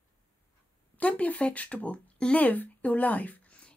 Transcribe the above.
Don't be a vegetable. Live your life.